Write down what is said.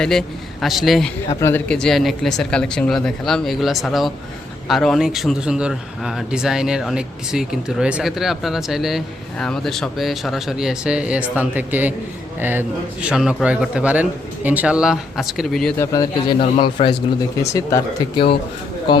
চাইলে আসলে আপনাদেরকে যে নেকলেসের কালেকশনগুলো দেখালাম, এগুলো ছাড়াও আরও অনেক সুন্দর সুন্দর ডিজাইনের অনেক কিছুই কিন্তু রয়েছে। সেক্ষেত্রে আপনারা চাইলে আমাদের শপে সরাসরি এসে এ স্থান থেকে স্বর্ণ ক্রয় করতে পারেন। ইনশাআল্লাহ আজকের ভিডিওতে আপনাদেরকে যে নর্মাল প্রাইসগুলো দেখিয়েছি তার থেকেও কম।